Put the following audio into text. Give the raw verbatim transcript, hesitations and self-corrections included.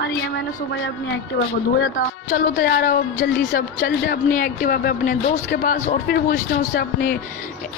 ये मैंने सुबह ही अपनी एक्टिवा को धोया था। चलो तैयार हो अब जल्दी से, अब चलते हैं अपनी एक्टिवा पे अपने दोस्त के पास और फिर पूछते हैं उससे अपनी।